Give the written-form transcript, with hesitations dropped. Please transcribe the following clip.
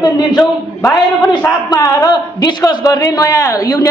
दिन्छौँ। भाइहरू पनि साथमा आएर डिस्कस गर्ने नयाँ युनियन।